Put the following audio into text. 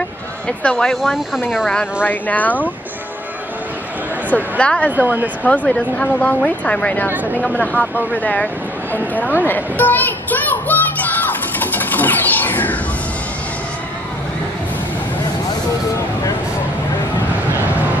It's the white one coming around right now. So that is the one that supposedly doesn't have a long wait time right now. So I think I'm going to hop over there and get on it. 3, 2, 1, go!